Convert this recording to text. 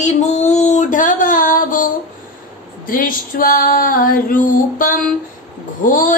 मूढभावो दृष्ट्वा रूपं।